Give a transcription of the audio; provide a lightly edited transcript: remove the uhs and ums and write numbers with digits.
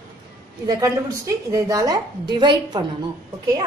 இதை கண்டுபிடிச்சிட்டு இதை இதால் டிவைட் பண்ணணும். ஓகேயா?